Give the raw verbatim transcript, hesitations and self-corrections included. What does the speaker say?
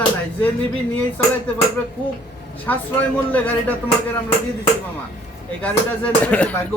নাই, যে নিবি নিয়েই চালাইতে পারবে। খুব সাশ্রয় মূল্যে গাড়িটা তোমাকে আমরা দিয়ে দিচ্ছি মামা। এই গাড়িটা যে নেবে সে ভাগ্য।